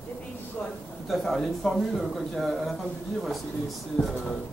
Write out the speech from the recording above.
Des pays du Golfe. Tout à fait. Alors, il y a une formule qui est à la fin du livre, et c'est